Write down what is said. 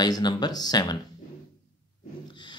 Number 7।